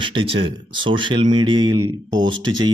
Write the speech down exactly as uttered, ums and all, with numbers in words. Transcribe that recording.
സൃഷ്ടിച്ച് സോഷ്യൽ മീഡിയയിൽ പോസ്റ്റ്.